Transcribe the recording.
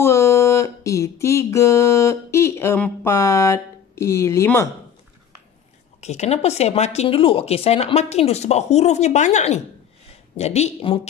E3, E4, E5. Okey, kenapa saya marking dulu? Okey, saya nak marking dulu sebab hurufnya banyak ni. Jadi, mungkin